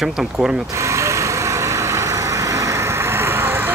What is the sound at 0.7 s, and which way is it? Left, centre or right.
Vehicle, right.